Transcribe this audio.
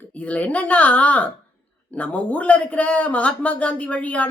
இதுல என்னன்னா, நம்ம ஊர்ல இருக்கிற மகாத்மா காந்தி வழியான